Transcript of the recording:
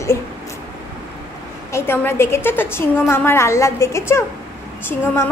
এই তোমরা দেখেছো তো সিংহ মামার আহ্লাদ দেখেছো? সিংহ মামা।